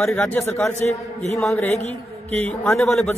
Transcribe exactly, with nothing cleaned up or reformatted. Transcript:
हमारी राज्य सरकार से यही मांग रहेगी कि आने वाले बजट।